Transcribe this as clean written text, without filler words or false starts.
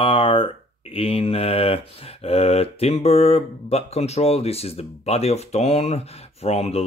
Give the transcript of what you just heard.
Are in timbre control. This is the body of tone from the